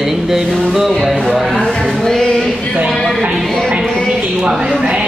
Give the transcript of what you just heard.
In the noodle, what is it? What kind of community you are, my friend?